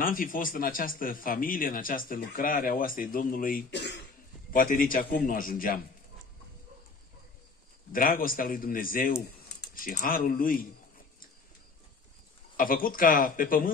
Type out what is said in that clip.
N-am fi fost în această familie, în această lucrare a oastei Domnului, poate nici acum nu ajungeam. Dragostea lui Dumnezeu și harul lui a făcut ca pe pământ